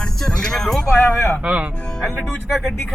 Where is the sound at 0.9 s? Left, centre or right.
Left.